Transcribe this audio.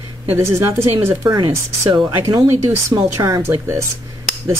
Now this is not the same as a furnace, so I can only do small charms like this. The